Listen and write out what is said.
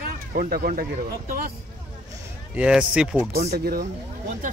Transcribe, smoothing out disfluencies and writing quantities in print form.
কোনটা কোনটা কিরকম? ये सी फूड। কোনটা কিরকম?